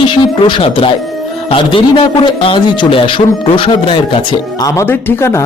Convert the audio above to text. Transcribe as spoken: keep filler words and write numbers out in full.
প্রসাদ রায়। আর দেরি না করে আজই চলে আসুন প্রসাদ রায়ের কাছে। আমাদের ঠিকানা।